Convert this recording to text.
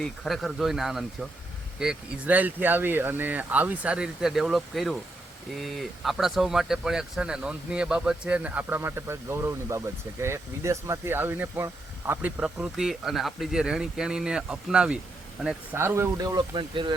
ખરેખર જોઈને આનંદ થયો કે એક ઇઝરાયલથી આવી અને આવી સારી રીતે ડેવલપ કર્યું એ આપણા સૌ માટે પણ એક છે ને નોંધનીય બાબત છે અને આપણા માટે પણ એક ગૌરવની બાબત છે કે એક વિદેશમાંથી આવીને પણ આપણી પ્રકૃતિ અને આપણી જે રહેણી કહેણીને અપનાવી અને એક સારું એવું ડેવલપમેન્ટ કર્યું.